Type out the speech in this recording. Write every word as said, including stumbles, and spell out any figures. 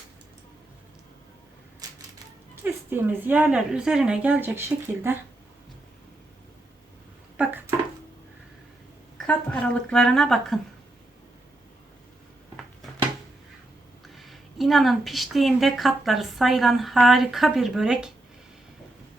Kestiğimiz yerler üzerine gelecek şekilde bakın. Kat aralıklarına bakın. İnanın piştiğinde katları sayılan harika bir börek.